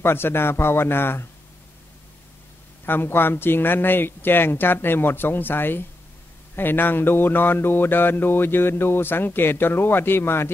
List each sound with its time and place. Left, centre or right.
0.0 s mantra: left
2.8 s mantra: left